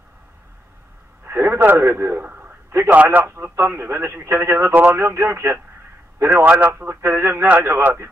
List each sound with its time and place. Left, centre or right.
1.2 s a man's voice: right